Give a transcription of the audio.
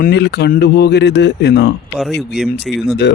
മുന്നിൽ കണ്ടുപോകരുത് എന്ന് പറയുകയും ചെയ്യുന്നത്.